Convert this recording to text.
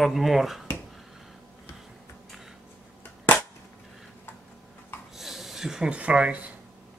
More seafood fries.